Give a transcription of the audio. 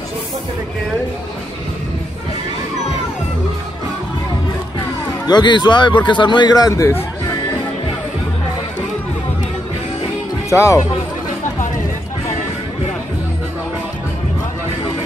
Yogi, suave porque están muy grandes. Chao.